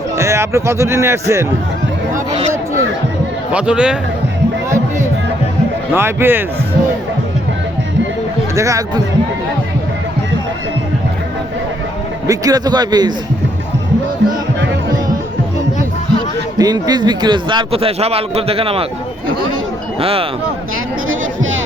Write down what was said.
আপনি কতটি নিয়ে আসছেন? কত রে? 9 পিস। দেখা একটু, বিক্রি হচ্ছে কয় পিস? 3 পিস বিক্রি হচ্ছে। তার কোথায়? সব আলোক করে দেখেন আমাকে। হ্যাঁ।